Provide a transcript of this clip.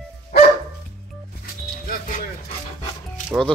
তোরা তো।